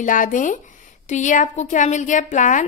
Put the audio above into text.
मिला दें तो ये आपको क्या मिल गया, प्लान।